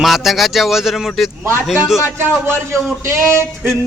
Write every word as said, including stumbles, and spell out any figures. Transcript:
मातंगाच्या वज्रमुठीत Hindu मातंगाच्या वज्रमुठीत. Hindu.